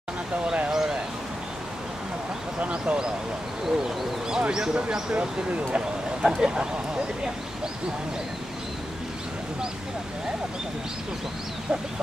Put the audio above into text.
重なったほらほら。重なったほら。あ、やってるやってる。やってるよほら。そうそう。